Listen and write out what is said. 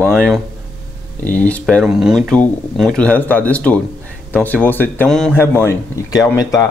Rebanho e espero muito, muitos resultados desse touro. Então, se você tem um rebanho e quer aumentar